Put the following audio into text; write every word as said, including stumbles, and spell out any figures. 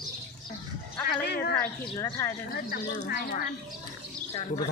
เอาอะไรถ่ายคลิปอยู่แล้วถ่ายด้วยนะลืมให้ว่า